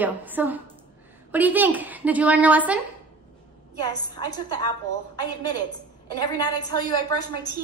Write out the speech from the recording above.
So, what do you think? Did you learn your lesson? Yes, I took the apple. I admit it. And every night I tell you I brush my teeth.